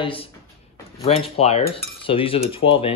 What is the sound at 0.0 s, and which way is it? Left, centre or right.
Speech, centre.